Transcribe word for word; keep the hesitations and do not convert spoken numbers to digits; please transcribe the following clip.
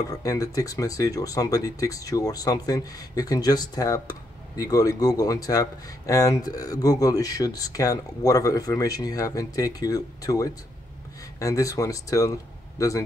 In the text message or somebody texts you or something, you can just tap, you go to Google and tap, and Google should scan whatever information you have and take you to it. And this one still doesn't.